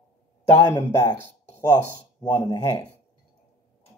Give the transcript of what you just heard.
Diamondbacks plus 1.5.